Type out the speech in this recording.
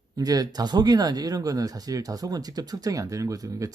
이제 자속이나 이제 이런 거는 사실 자속은 직접 측정이 안 되는 거죠. 그러니까.